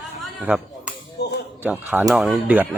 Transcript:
นะครับ จากขานอกนี้เดือด